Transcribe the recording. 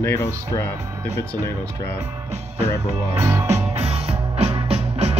NATO strap, if it's a NATO strap, there ever was.